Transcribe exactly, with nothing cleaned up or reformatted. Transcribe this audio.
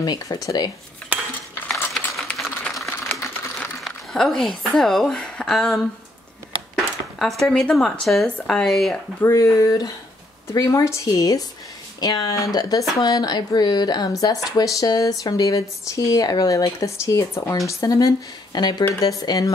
Make for today. Okay, so um, after I made the matchas, I brewed three more teas, and this one I brewed um, Zest Wishes from David's Tea. I really like this tea. It's an orange cinnamon, and I brewed this in